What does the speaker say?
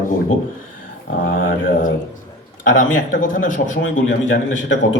বলবো। আর আমি একটা কথা না সবসময় বলি, আমি জানি না সেটা কত।